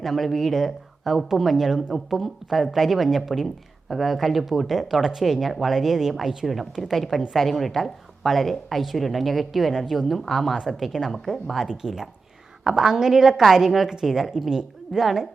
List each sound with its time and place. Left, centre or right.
0.0 s speech: centre
1.0 s a woman's voice: centre
10.8 s speech: centre
11.7 s a woman's voice: centre